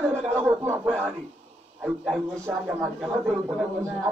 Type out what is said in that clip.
De bɛ k'Ala ko kuma fɔ yan de. A ye ɲɛsin a ma, jama bɛ yen, tɛgɛ ɲɛsin.